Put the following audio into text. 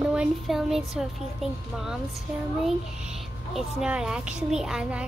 The one filming, so if you think Mom's filming, it's not actually. I'm